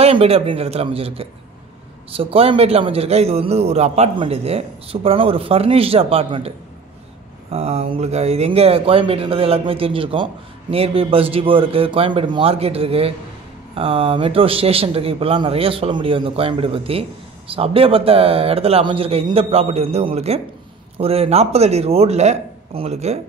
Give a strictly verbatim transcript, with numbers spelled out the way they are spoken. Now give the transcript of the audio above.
கோயம்பேடு அப்படின்ற இடத்துல அமைஞ்சிருக்கு. ஸோ கோயம்பேட்டில் அமைஞ்சிருக்க இது வந்து ஒரு அப்பார்ட்மெண்ட். இது சூப்பரான ஒரு ஃபர்னிஷ்டு அப்பார்ட்மெண்ட்டு. உங்களுக்கு இது எங்கே கோயம்பேடுன்றது எல்லாருக்குமே தெரிஞ்சிருக்கும். Nearby bus depot இருக்குது, கோயம்பேடு மார்க்கெட் இருக்குது, மெட்ரோ ஸ்டேஷன் இருக்குது. இப்போல்லாம் நிறைய சொல்ல முடியும் இந்த கோயம்பேடு பற்றி. ஸோ அப்படியே பார்த்த இடத்துல அமைஞ்சிருக்க இந்த ப்ராப்பர்ட்டி வந்து உங்களுக்கு ஒரு நாற்பது அடி ரோட்டில் உங்களுக்கு.